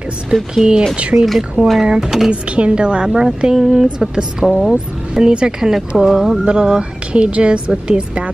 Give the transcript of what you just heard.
Spooky tree decor, these candelabra things with the skulls. And these are kind of cool little cages with these bats.